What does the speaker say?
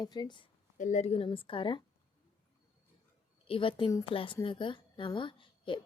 Hi friends, ಎಲ್ಲರಿಗೂ ನಮಸ್ಕಾರ. ಇವತ್ತಿನ ಕ್ಲಾಸ್ನಾಗ ನಾವು.